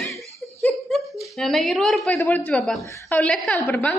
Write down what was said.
ನನ್ನ 20 ರೂಪಾಯಿದು ಬೊಡ್ಚು ಬಾಬಾ, ಅವು ಲೆಕ್ಕ ಅಲ್ಪ.